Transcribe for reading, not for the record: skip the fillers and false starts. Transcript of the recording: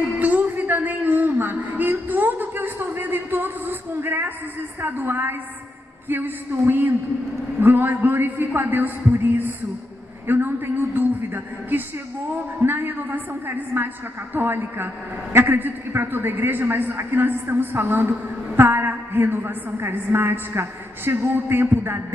Dúvida nenhuma, em tudo que eu estou vendo, em todos os congressos estaduais que eu estou indo, glorifico a Deus por isso. Eu não tenho dúvida que chegou na Renovação Carismática Católica, e acredito que para toda a igreja, mas aqui nós estamos falando para a Renovação Carismática, chegou o tempo da